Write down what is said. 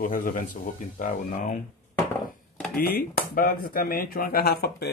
Estou resolvendo se eu vou pintar ou não. E basicamente uma garrafa PET.